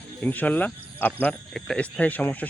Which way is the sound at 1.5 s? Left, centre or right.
Centre.